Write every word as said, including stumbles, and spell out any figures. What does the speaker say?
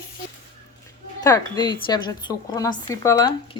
Так, дивіться, я вже цукру насипала.